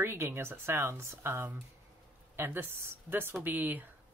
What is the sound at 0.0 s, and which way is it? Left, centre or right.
Speech, right.